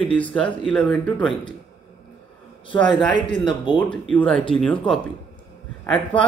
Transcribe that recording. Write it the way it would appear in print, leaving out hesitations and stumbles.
Discuss 11 to 20. So I write in the board, you write in your copy. At first